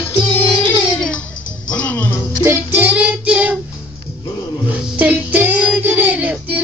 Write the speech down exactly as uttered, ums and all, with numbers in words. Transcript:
Do do do do. Do do do do. Do do do do.